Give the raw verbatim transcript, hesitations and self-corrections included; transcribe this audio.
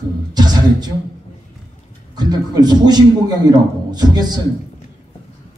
그 자살했죠. 근데 그걸 소신공양이라고 속였어요.